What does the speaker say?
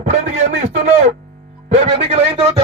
ఇప్పుడు ఎందుకు ఇవన్నీ ఇస్తున్నావు? రేపు ఎన్నికలు అయిన తర్వాత.